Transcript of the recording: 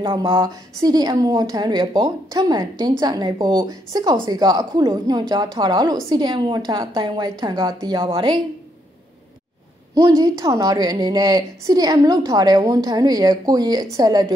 နောက်မှာ CDM ဝန်ထမ်းတွေအပေါ်ထပ်မံတင်းကျပ်နိုင်ဖို့စစ်ကောင်စီကအခုလိုညွှန်ကြားထားတာလို့ CDM ဝန်ထမ်းအသိုင်းအဝိုင်းထံကသိရပါတယ်။ဝန်ကြီးဌာနတွေအနေနဲ့ CDM လုပ်ထားတဲ့ဝန်ထမ်းတွေရဲ့ကိုယ်ရေးအချက်အလက်တွေ